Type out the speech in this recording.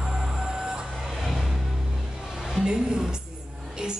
New York Zero is.